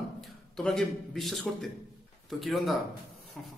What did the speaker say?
তোমরা কি বিশ্বাস করতে? তো কিরণ দা।